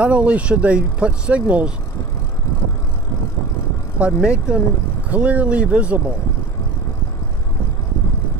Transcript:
Not only should they put signals, but make them clearly visible.